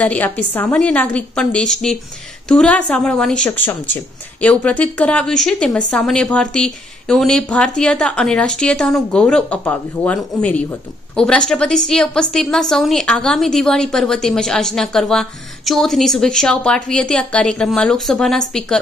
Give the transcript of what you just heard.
આપી સામાન્ય નાગરિક પણ દેશની ધુરા સાંભળવાની સક્ષમ છે એવું પ્રતીત કરાવ્યું છે. તેમજ સામાન્ય ભારતીયોને ભારતીયતા અને રાષ્ટ્રીયતાનું ગૌરવ અપાવ્યું હોવાનું ઉમેર્યું હતું. ઉપરાષ્ટ્રપતિશ્રીએ ઉપસ્થિતમાં સૌની આગામી દિવાળી પર્વ તેમજ આજના કરવા ચોથની શુભેચ્છાઓ પાઠવી હતી. આ કાર્યક્રમમાં લોકસભાના સ્પીકર.